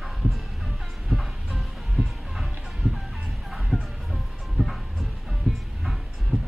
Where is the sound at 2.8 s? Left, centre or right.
Right.